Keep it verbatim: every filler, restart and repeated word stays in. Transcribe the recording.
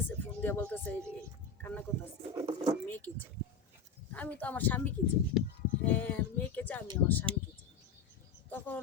Phone দিয়ে বলতেছে, কান্না করতেছে যে আমার মেয়েকে চাই। আমি তো আমার স্বামীকে চাই। হ্যাঁ, মেয়েকে চাই, আমি আমার স্বামীকে চাই। তখন।